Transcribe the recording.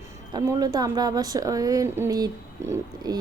আর মূলত আমরা আবার।